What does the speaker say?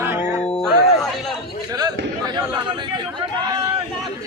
Morya.